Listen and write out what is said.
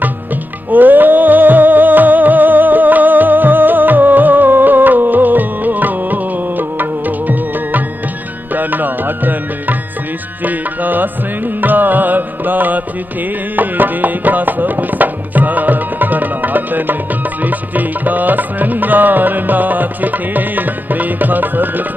ओ सनातन सृष्टि का श्रृंगार नाचते देखा सब संसार। सनातन सृष्टि का श्रृंगार नाचते देखा सब।